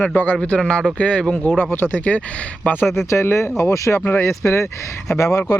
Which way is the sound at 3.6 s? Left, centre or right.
Left.